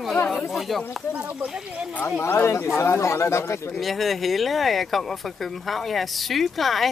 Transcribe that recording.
Jeg hedder Helle, og jeg kommer fra København. Jeg er sygeplejerske.